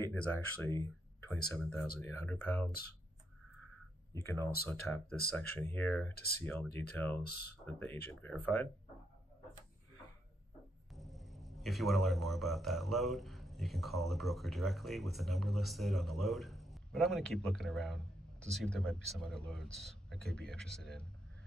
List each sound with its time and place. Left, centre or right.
0.0 s a man's voice: centre
4.6 s speech: centre
6.1 s speech: left
6.4 s speech: centre
11.0 s a man's voice: centre